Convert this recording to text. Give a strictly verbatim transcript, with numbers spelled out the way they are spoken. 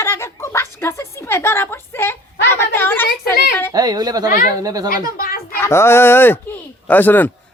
আগে বাঁশ গাছের সিপাই ধরা পড়ছে। আবার দেওয়ার আসতে পারে। এই ওইলে পেছাল, ওইলে পেছাল। এই এই এই কি? এই শোনেন।